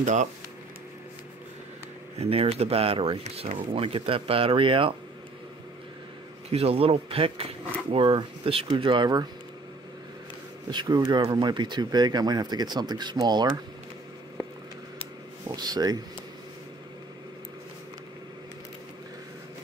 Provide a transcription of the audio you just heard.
Up, and there's the battery. So we're going to get that battery out. Use a little pick or the screwdriver. The screwdriver might be too big. I might have to get something smaller. We'll see.